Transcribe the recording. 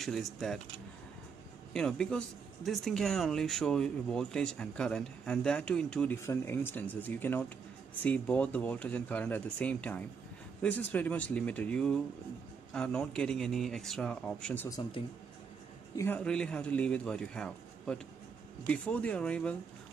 Is that, because this thing can only show voltage and current, and that too in two different instances. You cannot see both the voltage and current at the same time. This is pretty much limited. You are not getting any extra options or something. You really have to live with what you have. But before the arrival